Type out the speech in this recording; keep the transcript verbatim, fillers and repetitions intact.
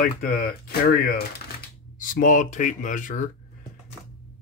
I like to carry a small tape measure.